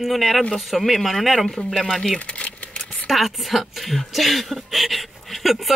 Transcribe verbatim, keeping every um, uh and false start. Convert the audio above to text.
Non era addosso a me, ma non era un problema di stazza. Cioè, non so.